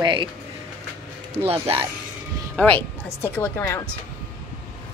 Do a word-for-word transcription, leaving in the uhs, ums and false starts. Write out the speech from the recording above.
Love that. All right, let's take a look around.